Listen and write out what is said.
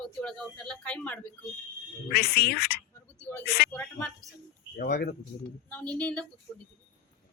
ಒಳಗೆ ಅವ್ರನ್ನೆಲ್ಲ ಕಾಯಂ ಮಾಡಬೇಕು. Received. ಹೊರಗುತ್ತಿ ಒಳಗೆ ಹೋರಾಟ ಮಾಡ್ತೀವಿ ಸರ್. ಯಾವಾಗಿಂದ ಕೂತ್ಕೊಂಡಿದ್ದೀರಿ? ನಾವು ನಿನ್ನೆಯಿಂದ ಕೂತ್ಕೊಂಡಿದ್ದೀವಿ.